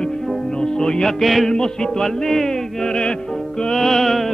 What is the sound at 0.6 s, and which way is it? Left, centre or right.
Music, left.